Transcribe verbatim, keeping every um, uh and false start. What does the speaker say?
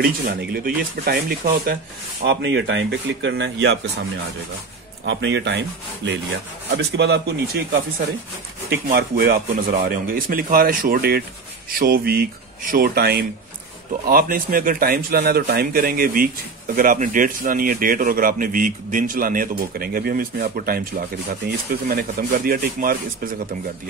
घड़ी चलाने के लिए। तो ये इस पर टाइम लिखा होता है, आपने ये टाइम पे क्लिक करना है, ये आपके सामने आ जाएगा। आपने ये टाइम ले लिया। अब इसके बाद आपको नीचे काफी सारे टिक मार्क हुए आपको नजर आ रहे होंगे। इसमें लिखा आ रहा है show date, show week, show time। तो आपने इसमें अगर टाइम चलाना है तो टाइम करेंगे, वीक अगर आपने डेट चलानी है डेट, और अगर आपने वीक दिन चलाने हैं तो वो करेंगे। अभी हम इसमें आपको टाइम चला के दिखाते हैं। इस पे से मैंने खत्म कर दिया टिक मार्क, इस पे से खत्म कर दिया।